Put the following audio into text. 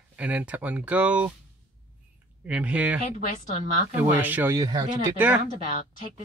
And then tap on go. And here, head west on Markham it will show you how to get there. Roundabout, take the